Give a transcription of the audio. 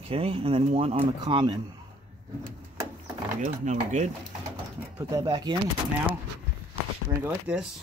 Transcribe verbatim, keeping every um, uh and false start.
Okay, and then one on the common. There we go. Now we're good. Put that back in. Now we're gonna go like this.